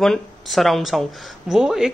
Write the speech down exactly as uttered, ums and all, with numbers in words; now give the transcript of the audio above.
One surround sound. वो एक।